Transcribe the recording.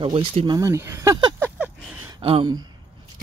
I wasted my money.